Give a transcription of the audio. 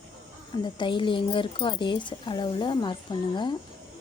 அந்த தையல் எங்கே இருக்கோ அதே அளவில் மார்க் பண்ணுங்கள்.